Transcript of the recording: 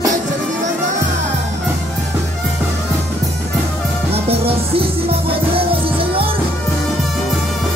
Échale mi banda. La perrosísima Potrero, sí señor.